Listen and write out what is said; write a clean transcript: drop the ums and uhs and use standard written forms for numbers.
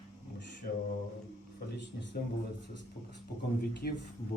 Тому що фалічні символи — це спокон віків.